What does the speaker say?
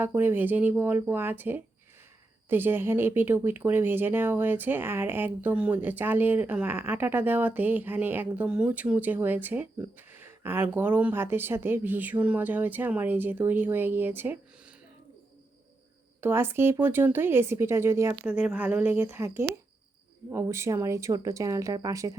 করে ভেজে নিব, অল্প আছে। তো এই যে দেখেন এপিট ওপিট করে ভেজে নেওয়া হয়েছে। আর একদম চালের আটাটা দেওয়াতে এখানে একদম মুচমুচে হয়েছে। আর গরম ভাতের সাথে ভীষণ মজা হয়েছে। আমার এই যে তৈরি হয়ে গিয়েছে। তো আজকে এই পর্যন্তই। রেসিপিটা যদি আপনাদের ভালো লেগে থাকে অবশ্যই আমার এই ছোট্ট চ্যানেলটার পাশে।